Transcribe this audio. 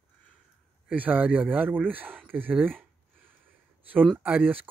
Esa área de árboles que se ve son áreas.